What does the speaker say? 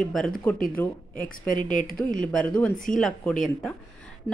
ಬರೆದು ಕೊಟ್ಟಿದ್ದರು ಎಕ್ಸ್ಪೈರಿ ಡೇಟ್ದು, ಇಲ್ಲಿ ಬರೆದು ಒಂದು ಸೀಲ್ ಹಾಕ್ಕೊಡಿ ಅಂತ.